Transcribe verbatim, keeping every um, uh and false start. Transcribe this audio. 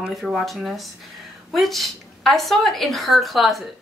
If you're watching this, which I saw it in her closet.